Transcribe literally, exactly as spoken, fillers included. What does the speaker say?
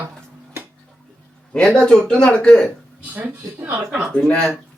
നീ എന്താ ചുറ്റും നടക്ക്? ചുറ്റും നടക്കണം. പിന്നെ.